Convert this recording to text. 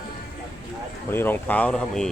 วันนี้รองเท้านะครับมี